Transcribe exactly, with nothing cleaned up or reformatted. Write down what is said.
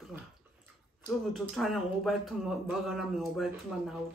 그리고 두타냥 오바이트 먹- 먹으려면 오바이트만 나오지.